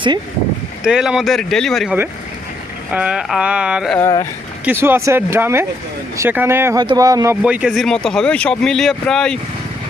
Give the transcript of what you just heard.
তেল আমাদের ডেলিভারি হবে। আর কিছু আছে ড্রামে, সেখানে হয়তোবা 90 কেজির মতো হবে। ওই সব মিলিয়ে প্রায়